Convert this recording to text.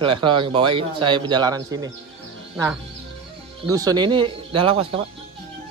Lerong bawa saya perjalanan sini. Nah, dusun ini udah lawas kah, Pak?